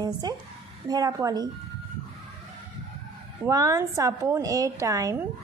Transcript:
হৈছে ভেড়া পোৱালি। Once upon a time.